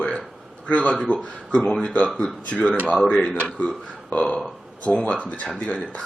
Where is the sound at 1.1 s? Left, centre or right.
Left.